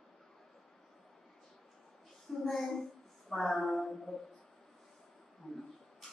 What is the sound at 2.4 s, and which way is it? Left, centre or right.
A woman's voice, centre.